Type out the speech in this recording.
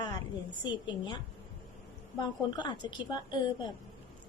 าทเหรียญ10อย่างเงี้ย บางคนก็อาจจะคิดว่าเออแบบ